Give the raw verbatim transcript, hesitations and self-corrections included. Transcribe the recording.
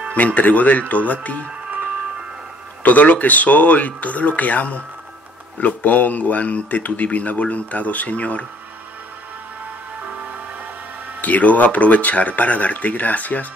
Me entrego del todo a ti. Todo lo que soy, todo lo que amo, lo pongo ante tu divina voluntad, oh Señor. Quiero aprovechar para darte gracias.